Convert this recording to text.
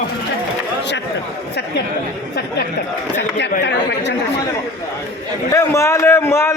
76, 77, 77, 77 रुपये चंद्रशेखर. ए माल, ए माल.